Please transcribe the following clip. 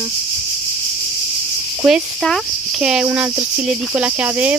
Questa che è un altro stile di quella che avevo.